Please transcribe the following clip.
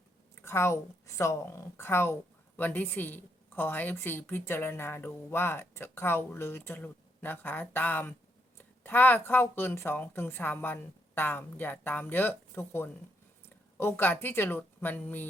เข้า2เข้าวันที่ 4 ขอให้ FC พิจารณาดูว่าจะเข้าหรือจะหลุดนะคะ ตาม ถ้าเข้าเกิน2ถึง3วันตามอย่าตามเยอะทุกคน โอกาสที่จะหลุดมันมี